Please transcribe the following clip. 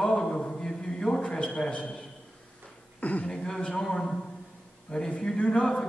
Father will forgive you your trespasses. And it goes on, but if you do not